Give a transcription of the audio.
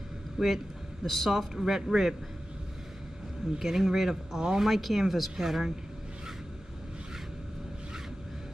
With the soft red rib, I'm getting rid of all my canvas pattern.